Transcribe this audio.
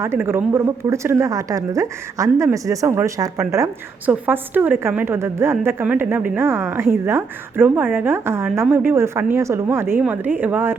எனக்கு ரொம்ப ரொம்ப பிடிச்சிருந்த ஹார்ட்டாக இருந்தது. அந்த மெசேஜஸை உங்களோட ஷேர் பண்ணுறேன். ஸோ ஃபஸ்ட்டு ஒரு கமெண்ட் வந்தது. அந்த கமெண்ட் என்ன அப்படின்னா இதுதான். ரொம்ப அழகாக நம்ம எப்படி ஒரு ஃபன்னியாக சொல்லுவோமோ அதே மாதிரி வா.